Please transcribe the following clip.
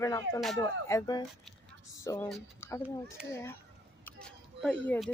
Knocked on that door ever. So I really don't care. But yeah, this.